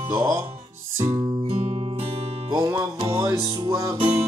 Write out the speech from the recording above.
Dó, Si. Com a voz suave.